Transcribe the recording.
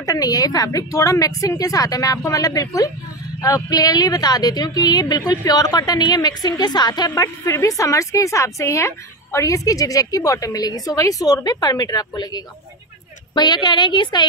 Cotton नहीं है ये फैब्रिक, थोड़ा मिक्सिंग के साथ है। मैं आपको मतलब बिल्कुल क्लियरली बता देती हूँ कि ये बिल्कुल प्योर कॉटन नहीं है, मिक्सिंग के साथ है, बट फिर भी समर्स के हिसाब से ही है। और ये इसकी जिगजैग की बॉटम मिलेगी। सो वही 100 रुपये पर मीटर आपको लगेगा। भैया कह रहे हैं कि इसका।